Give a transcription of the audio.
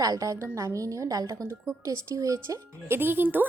ডালটা একদম নামিয়ে নিও, ডালটা কিন্তু খুব টেস্টি হয়েছে। এদিকে কিন্তু